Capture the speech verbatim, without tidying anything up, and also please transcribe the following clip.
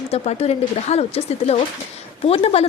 పాటు రెండు గ్రహాల ఉచ్చ స్థితిలో పూర్ణ బలం.